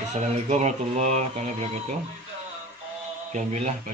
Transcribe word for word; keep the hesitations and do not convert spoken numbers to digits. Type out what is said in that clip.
Assalamualaikum warahmatullahi wabarakatuh. Alhamdulillah.